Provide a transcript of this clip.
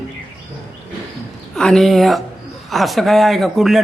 आणि असं काय आहे का कुठल्या?